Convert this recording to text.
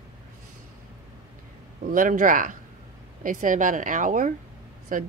Let them dry. They said about an hour. So